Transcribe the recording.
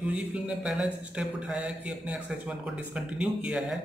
Fuji film ने पहला step उठाया कि अपने XH1 को डिसकंटिन्यू किया है।